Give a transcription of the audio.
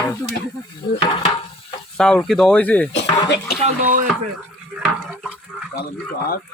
চাউল কি দেওয়া হয়েছে? চাল দেওয়া হয়েছে।